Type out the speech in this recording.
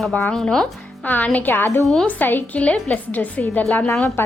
வாங்கினோம். அன்னைக்கு அதுவும் cycle plus dress இதெல்லாம் தாங்க.